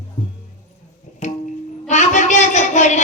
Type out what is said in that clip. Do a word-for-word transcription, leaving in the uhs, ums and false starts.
का आपण देवाचं कोडी.